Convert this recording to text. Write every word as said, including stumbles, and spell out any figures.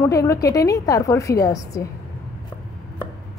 মোটামুটি এগুলো কেটে নিই, তারপর ফিরে আসছি।